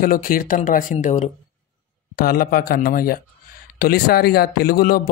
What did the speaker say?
కీర్తనలు రాసింది ఎవరు? తాళ్ళపాక అన్నమయ్య. తొలిసారిగా తెలుగులో